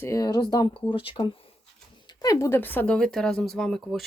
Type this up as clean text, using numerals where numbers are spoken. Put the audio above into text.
Роздам курочкам. Та й буде садовити разом з вами квочку.